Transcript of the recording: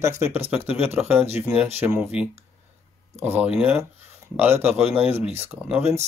Tak w tej perspektywie trochę dziwnie się mówi o wojnie, ale ta wojna jest blisko. No więc